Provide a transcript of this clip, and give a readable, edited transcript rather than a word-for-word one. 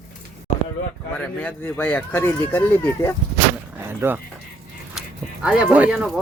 અમારે મેઘજીભાઈએ ખરીદી કરી લીધી છે. જો. આજે ભાઈ એનો.